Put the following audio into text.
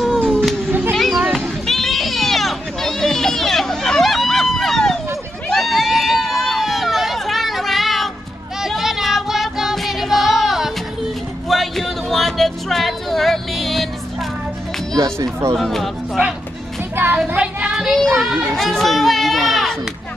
Turn around, you're not welcome anymore. Were you the one that tried to hurt me in the You gotta sing Frozen with her. Break down If she sing, you gonna have to sing.